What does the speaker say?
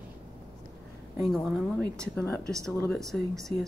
Angle on him. Let me tip him up just a little bit so you can see his